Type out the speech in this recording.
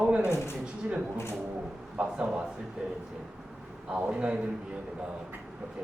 처음에는 그 취지를 모르고 막상 왔을 때 이제 아, 어린아이들을 위해 내가 이렇게.